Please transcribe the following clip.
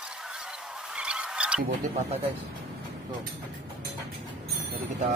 Ini bodi patah guys. Tuh. Jadi kita